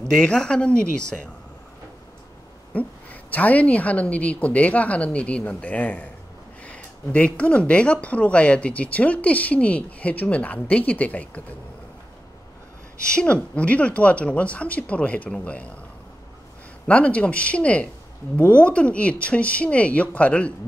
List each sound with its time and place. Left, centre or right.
0.2 s speech: centre
2.7 s speech: centre
13.1 s speech: centre
16.8 s speech: centre